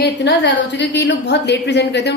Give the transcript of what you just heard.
इतना ज्यादा हो चुका है कि लोग बहुत लेट प्रेजेंट करते हैं।